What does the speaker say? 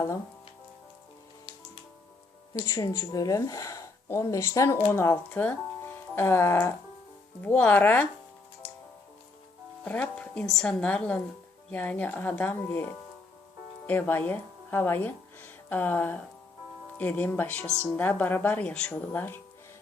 Üçüncü bölüm, 15'ten 16. Bu ara Rab insanlarla, yani Adam ve Eva'yı, Hava'yı Eden bahçesindä barabar yaşıyordular.